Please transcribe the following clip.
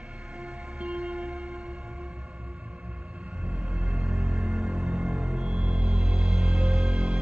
(no speech)